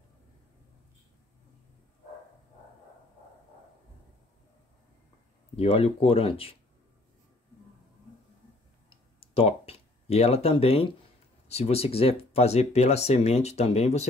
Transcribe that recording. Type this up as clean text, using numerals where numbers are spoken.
E olha o corante. Top. E ela também, se você quiser fazer pela semente também, você